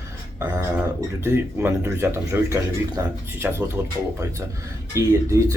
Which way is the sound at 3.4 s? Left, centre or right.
Centre.